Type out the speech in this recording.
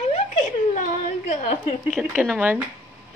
Kailaga. Cute ka naman.